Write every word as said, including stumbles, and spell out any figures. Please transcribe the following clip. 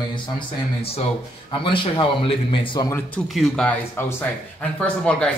So I'm saying, man, so I'm gonna show you how I'm living, man. So I'm gonna take you guys outside. And first of all, guys,